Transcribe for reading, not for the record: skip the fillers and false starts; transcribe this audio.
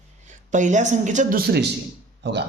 पहिल्या संख्येच्या दुसरीशी. हो का?